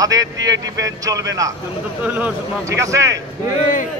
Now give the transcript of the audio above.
তাদের দিয়ে ডিফেন্স চলবে না, ঠিক আছে?